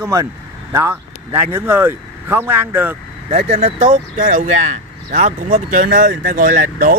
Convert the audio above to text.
Của mình đó là những người không ăn được để cho nó tốt cho đậu gà. Đó cũng có cái chỗ nơi người ta gọi là đổ.